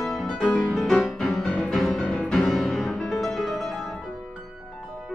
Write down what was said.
(no speech)